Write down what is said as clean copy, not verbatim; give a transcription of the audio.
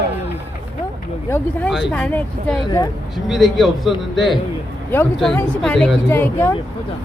어? 여기서 1시 반에 기자회견? 준비된 게 없었는데 여기서 1시 반에 기자회견?